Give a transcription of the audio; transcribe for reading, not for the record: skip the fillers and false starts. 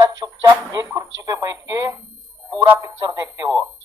चुपचाप एक खुर्ची पे बैठ के पूरा पिक्चर देखते हो.